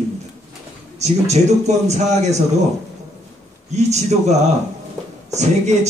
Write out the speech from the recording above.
지금 제도권 사학에서도 이 지도가 세계